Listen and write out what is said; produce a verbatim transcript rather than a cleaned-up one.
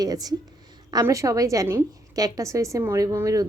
আছি। আমরা সবাই জানি ক্যাকটাস হয়েছে মরুভূমির।